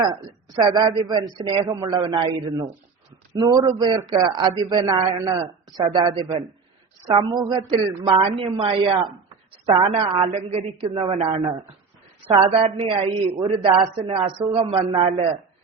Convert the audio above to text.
ശതാധിപൻ സ്നേഹമുള്ളവനായിരുന്നു. 100 പേർക്ക് അധിപനാണ് ശതാധിപൻ. സമൂഹത്തിൽ മാന്യമായ സ്ഥാനം അലങ്കരിക്കുന്നവനാണ്. സാധാരണയായി ഒരു ദാസന് അസുഖം വന്നാല്